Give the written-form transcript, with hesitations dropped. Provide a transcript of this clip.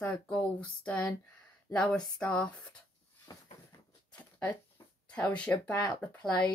Gorleston, Lowestoft. Tells you about the place.